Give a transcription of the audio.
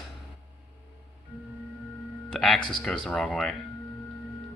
The axis goes the wrong way.